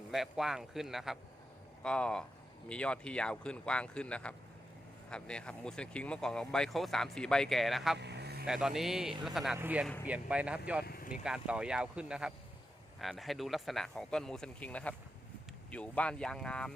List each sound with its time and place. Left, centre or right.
0.1 s speech: centre
7.9 s vehicle: right
8.4 s speech: centre
10.8 s speech: left
11.2 s speech: centre